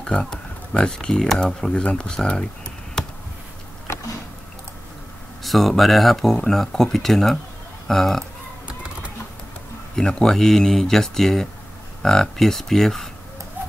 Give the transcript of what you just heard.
Basic, for example salary. So baada ya hapo na copy tena, inakuwa hii ni just a PSPF.